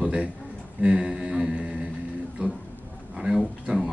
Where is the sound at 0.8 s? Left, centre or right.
Centre.